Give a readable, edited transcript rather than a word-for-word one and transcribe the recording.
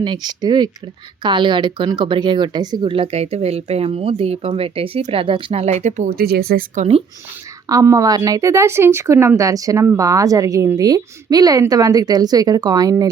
Next ఇక్కడ కాలు కడుక్కొని కొబ్బరికాయ కొట్టేసి గుళ్ళకి అయితే వెళ్ళిపోయాము. దీపం పెట్టేసి ప్రదక్షిణాలు అయితే పూర్తి చేసేసుకొని అమ్మవారిని అయితే దర్శించుకున్నాం. దర్శనం బాగా జరిగింది. మీలో ఎంతమందికి తెలుసు ఇక్కడ కాయిన్?